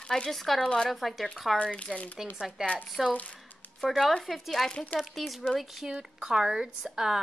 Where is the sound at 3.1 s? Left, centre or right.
Left.